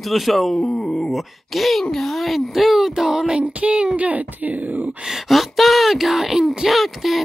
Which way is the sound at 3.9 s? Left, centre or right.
Right.